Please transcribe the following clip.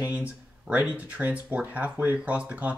Chains ready to transport halfway across the continent.